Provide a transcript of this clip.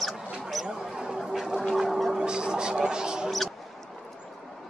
This is the smaller side.